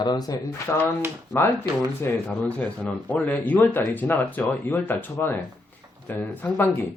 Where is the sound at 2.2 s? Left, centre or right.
Centre.